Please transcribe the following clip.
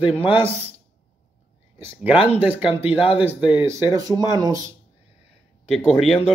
Demás grandes cantidades de seres humanos que corriendo.